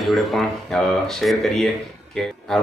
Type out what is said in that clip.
જોડે પણ શેર કરીએ કે.